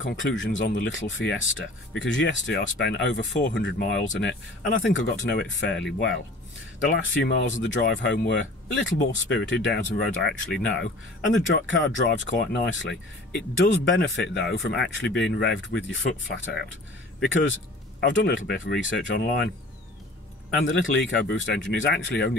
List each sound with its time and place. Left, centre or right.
0.0 s speech: left
6.8 s speech: left
7.6 s speech: left
11.5 s speech: left
20.6 s speech: left
21.4 s speech: left